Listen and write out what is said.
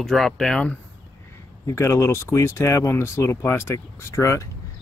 Drop down. You've got a little squeeze tab on this little plastic strut.